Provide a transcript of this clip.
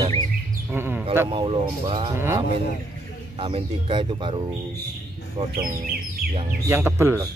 Kalau mau lomba Amin 3 itu baru lodong yang tebel.